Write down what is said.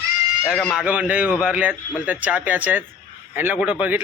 या का मागं मंडळी उभारले आहेत, मला त्या चहा प्यायचे आहेत. यांना कुठं बघितलं?